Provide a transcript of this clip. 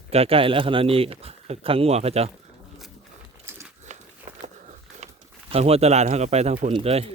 ก็ใกล้แล้วขณะนี้ ขังงัวเขาเจ้า ทางหัวตลาดเฮาก็ไปทางพุ่นเลย